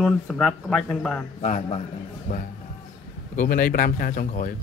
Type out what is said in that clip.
សម្រាប់ក្បាច់នឹងបាន។ បាទបាទ បាទគ្រូមានអី5ផ្ញើចុងក្រោយ?